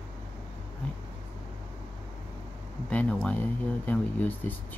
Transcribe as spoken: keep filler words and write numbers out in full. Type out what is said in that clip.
Right? Bend the wire here, then we use this tube.